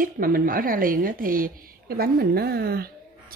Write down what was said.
Mà mình mở ra liền á thì cái bánh mình nó.